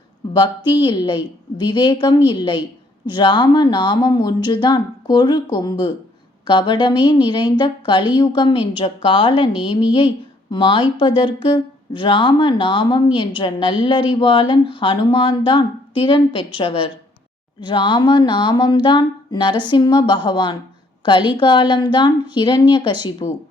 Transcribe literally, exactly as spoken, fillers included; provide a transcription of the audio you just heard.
பக்தி இல்லை, விவேகம் இல்லை. ராம நாமம் ஒன்றுதான் கொழு கொம்பு. கபடமே நிறைந்த கலியுகம் என்ற கால நேமியை மாய்ப்பதற்கு ராம நாமம் என்ற நல்லறிவாளன் ஹனுமான்தான் திறன் பெற்றவர். ராம நாமம்தான் நரசிம்ம பகவான். கலிகாலம்தான் ஹிரண்யகசிபு.